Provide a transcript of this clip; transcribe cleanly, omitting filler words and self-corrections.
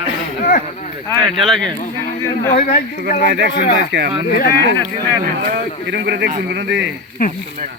সুকন ভাই দেখছেন তো আজকে মন মতো না? এরকম করে দেখছেন কোনোদিন?